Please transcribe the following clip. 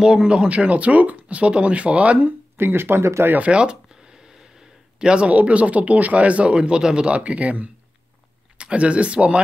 Morgen noch ein schöner Zug, das wird aber nicht verraten. Bin gespannt, ob der hier fährt. Der ist aber auch bloß auf der Durchreise und wird dann wieder abgegeben. Also es ist zwar